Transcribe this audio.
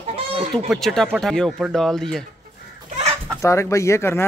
तो ऊपर चटापटा ये ऊपर डाल दिया। तारक भाई ये करना है।